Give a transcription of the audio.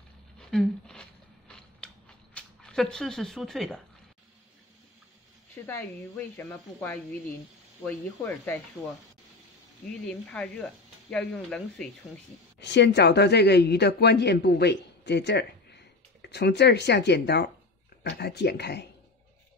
这吃是酥脆的。吃带鱼为什么不刮鱼鳞？我一会儿再说。鱼鳞怕热，要用冷水冲洗。先找到这个鱼的关键部位，在这儿，从这儿下剪刀，把它剪开。